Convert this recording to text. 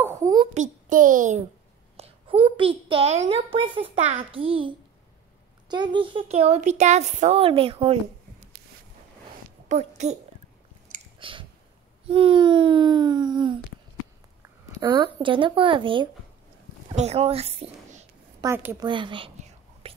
Júpiter. Júpiter, no puedes estar aquí. Yo dije que órbita al Sol mejor. Porque... Ah, yo no puedo ver. Mejor así, para que pueda ver.